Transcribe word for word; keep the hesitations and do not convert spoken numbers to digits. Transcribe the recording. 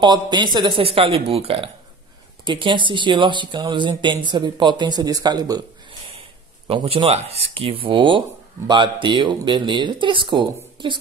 Potência dessa Excalibur, cara. Porque quem assistiu Lost Canvas entende sobre potência de Excalibur. Vamos continuar. Esquivou, bateu, beleza, triscou. Triscou.